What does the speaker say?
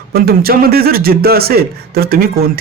पण तुमच्यामध्ये जर जिद्द असेल तर तुम्ही कोणती.